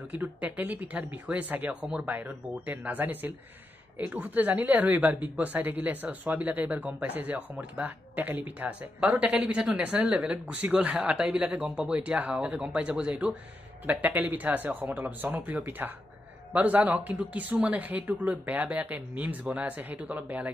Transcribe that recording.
কিন্তু টেকেলি পিঠাৰ বিষয়ে চাগে অসমৰ বাহিৰত বহুতে নাজানিছিল। এইটো সূত্ৰে জানিলে আৰু এইবাৰ বিগ বছ চাই থাকিলে চোৱাবিলাকে এইবাৰ গম পাইছে যে অসমৰ কিবা টেকেলি পিঠা আছে। বাৰু, টেকেলি পিঠাটো নেশ্যনেল লেভেলত গুচি গ'ল, আটাইবিলাকে গম পাব এতিয়া, গম পাই যাব যে এইটো কিবা টেকেলি পিঠা আছে অসমত, অলপ জনপ্ৰিয় পিঠা। বাৰু জানক, কিন্তু কিছুমানে সেইটোক লৈ বেয়া বেয়াকৈ মিমছ বনাই আছে, সেইটোত অলপ বেয়া লাগে।